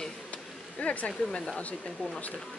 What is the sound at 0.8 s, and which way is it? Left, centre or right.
Speech, left.